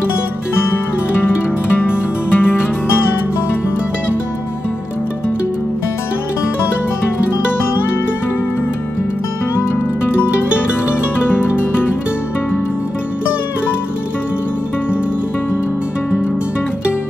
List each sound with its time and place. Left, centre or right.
1.8 s music: left
11.2 s music: left